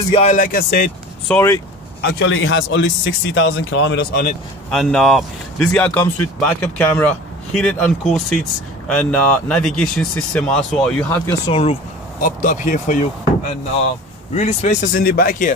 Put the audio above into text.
This guy, like I said, sorry, actually it has only 60,000 kilometers on it, and this guy comes with backup camera, heated and cool seats, and navigation system as well. You have your sunroof up top here for you, and really spacious in the back here.